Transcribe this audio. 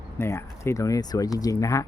เนี่ยที่ตรงนี้สวยจริงๆนะฮะ